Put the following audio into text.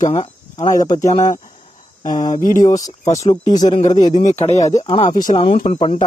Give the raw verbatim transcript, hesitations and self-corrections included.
ஆனால் இதை பற்றியான videos, first look, டீசருங்கிறது எதுவுமே கிடையாது. ஆனால் அஃபிஷியல் அனௌன்ஸ்மெண்ட் பண்ணிட்டாங்க.